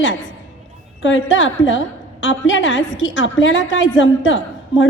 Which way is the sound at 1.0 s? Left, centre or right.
Left.